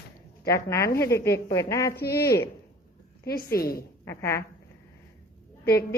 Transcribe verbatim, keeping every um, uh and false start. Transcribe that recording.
จากนั้นให้เด็กๆเปิดหน้าที่ที่ สี่ นะคะ เด็ก